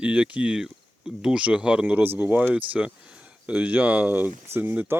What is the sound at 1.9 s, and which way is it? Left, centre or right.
Speech, right.